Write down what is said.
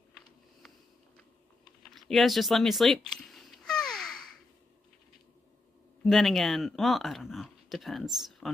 You guys just let me sleep? Then again, well, I don't know. Depends on